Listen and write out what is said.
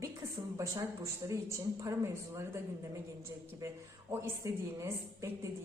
Bir kısım Başak Burçları için para mevzuları da gündeme gelecek gibi. O istediğiniz, beklediğiniz